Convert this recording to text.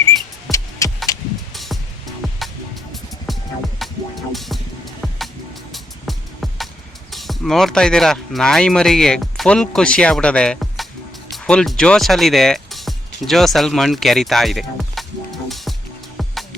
ನೋಡ್ತಾ ಇದ್ದೀರಾ, ನಾಯಿ ಮರಿಗೆ ಫುಲ್ ಖುಷಿ ಆಗ್ಬಿಟ್ಟದೆ. ಫುಲ್ ಜೋಶಲ್ಲಿದೆ, ಜೋಶಲ್ಲಿ ಮಣ್ಣು ಕೆರಿತಾ ಇದೆ.